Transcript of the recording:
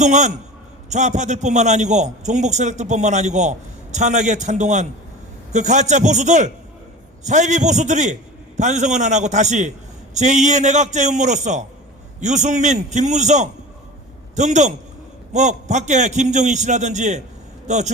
동안 좌파들뿐만 아니고 종북 세력들뿐만 아니고 찬하게 찬동한 그 가짜 보수들, 사이비 보수들이 반성은 안 하고 다시 제2의 내각제 음모로서 유승민, 김무성 등등 뭐 밖에 김정인 씨라든지 또.